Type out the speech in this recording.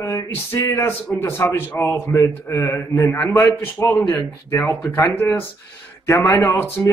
Ich sehe das und das habe ich auch mit einem Anwalt besprochen, der auch bekannt ist. Der meinte auch zu mir,